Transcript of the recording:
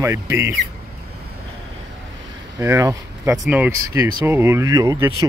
My beef. You know, that's no excuse. Oh, yogurt's so